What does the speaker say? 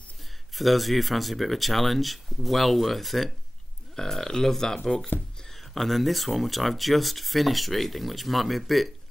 For those of you who fancy a bit of a challenge, well worth it. Love that book. And then this one, which I've just finished reading, which might be a bit